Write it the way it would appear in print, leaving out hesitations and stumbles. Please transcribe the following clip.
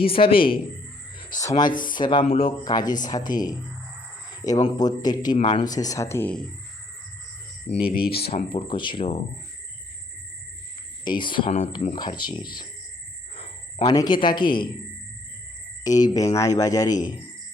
হিসাবে সমাজসেবামূলক কাজের সাথে এবং প্রত্যেকটি মানুষের সাথে নিবিড় সম্পর্ক ছিল এই সনৎ মুখার্জির। অনেকে তাকে এই বেঙ্গাই বাজারে।